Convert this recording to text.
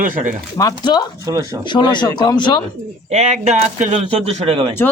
1600 টাকা। মাত্র 1600। 1600, কম সম। একদম আজকের জন্য 1400 টাকা ভাই।